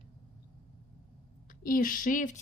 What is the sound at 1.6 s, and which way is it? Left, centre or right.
Speech, left.